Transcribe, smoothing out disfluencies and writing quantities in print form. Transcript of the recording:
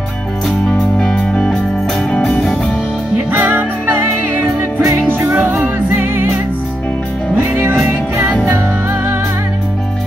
Yeah, I'm the man that brings you roses when you ain't got none.